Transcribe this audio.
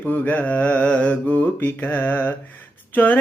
గోపిక.